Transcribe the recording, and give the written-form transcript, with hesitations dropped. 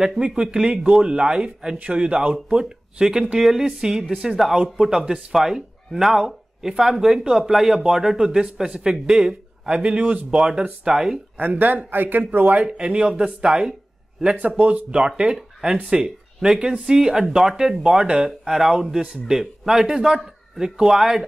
Let me quickly go live and show you the output. So you can clearly see this is the output of this file. Now, if I'm going to apply a border to this specific div, I will use borderStyle, and then I can provide any of the style. Let's suppose dotted, and save. Now you can see a dotted border around this div. Now it is not required.